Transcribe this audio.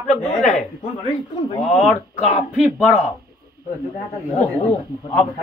लोग दूर रहे। और काफी बड़ा, ओहो, अब।